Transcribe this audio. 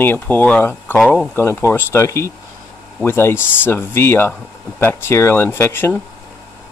Goniopora coral, Goniopora stokii, with a severe bacterial infection.